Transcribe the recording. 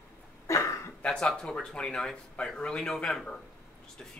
That's October 29th. By early November, just a few